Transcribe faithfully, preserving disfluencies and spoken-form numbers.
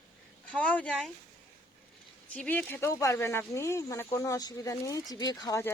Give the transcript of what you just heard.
খাওয়াও যায়, চিবিয়ে খেতেও পারবেন আপনি, মানে কোনো অসুবিধা নেই, চিবিয়ে খাওয়া যায়।